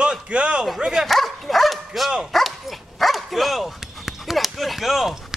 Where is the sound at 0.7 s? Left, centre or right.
Centre.